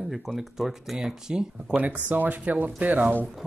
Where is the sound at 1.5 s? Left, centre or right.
Right.